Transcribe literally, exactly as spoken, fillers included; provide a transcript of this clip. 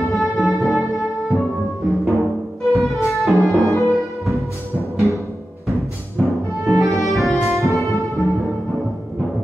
(no speech)